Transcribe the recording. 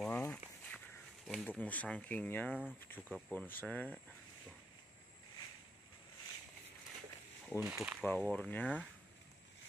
Untuk musangkingnya juga bonsai. Untuk bawornya.